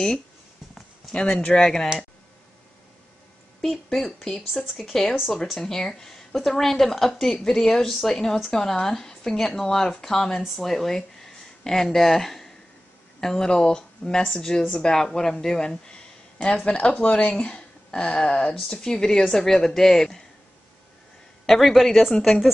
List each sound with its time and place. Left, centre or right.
1.1 s speech: left
1.5 s speech: centre
3.6 s speech: centre
15.9 s a sound: left
16.9 s speech: left; by 20.2 s centre
21.5 s a woman's voice: centre